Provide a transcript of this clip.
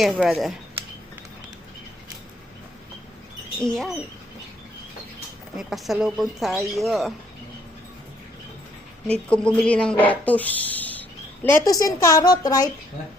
Here, brother. Iyan. May pasalubong tayo. Need kong bumili ng lettuce. Lettuce and carrot, right?